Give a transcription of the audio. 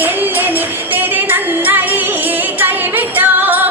എന്നെ നീ തെരി നന്നായി കൈവിട്ടോ.